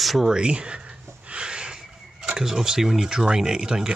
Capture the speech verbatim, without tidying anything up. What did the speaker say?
Three, because obviously when you drain it, you don't get